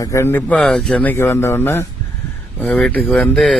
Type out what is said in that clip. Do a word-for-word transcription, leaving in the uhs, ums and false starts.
கண்டிப்பாக சென்னைக்கு வந்தோடனே உங்கள் வீட்டுக்கு வந்து.